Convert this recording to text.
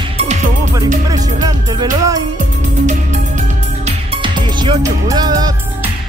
Un subwoofer impresionante, el Velodyne. 18 pulgadas.